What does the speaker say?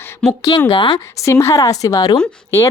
ముఖ్యంగా సింహరాశి వారు ఏ